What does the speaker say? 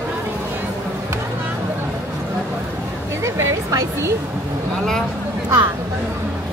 Is it very spicy? Ah.